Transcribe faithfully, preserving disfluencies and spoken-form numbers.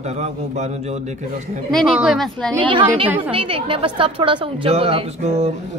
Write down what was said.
बता रहा हूँ आपको, बाद में जो देखेगा उसने। नहीं नहीं, कोई मसला नहीं। नहीं, हमने खुद नहीं देखना, बस आप थोड़ा सा ऊंचा जो आप इसको।